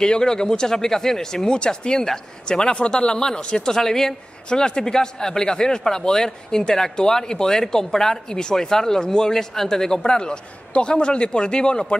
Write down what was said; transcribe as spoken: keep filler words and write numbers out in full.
Que yo creo que muchas aplicaciones y muchas tiendas se van a frotar las manos si esto sale bien, son las típicas aplicaciones para poder interactuar y poder comprar y visualizar los muebles antes de comprarlos. Cogemos el dispositivo, nos ponemos